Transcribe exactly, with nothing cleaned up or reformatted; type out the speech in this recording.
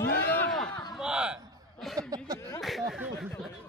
うまい。